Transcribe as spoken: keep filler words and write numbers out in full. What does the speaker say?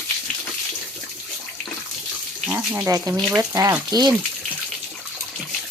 นะแนวใดก็มีเบิดแล้วกิน.